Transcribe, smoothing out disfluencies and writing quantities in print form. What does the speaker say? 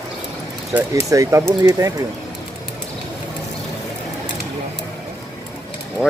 Esse aí tá bonito, hein, primo?